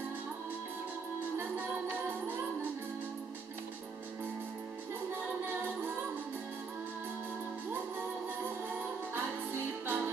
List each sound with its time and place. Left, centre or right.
1.3 s music: right
5.1 s music: right
8.7 s music: right